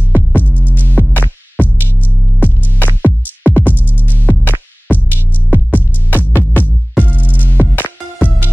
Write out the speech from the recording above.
(no speech)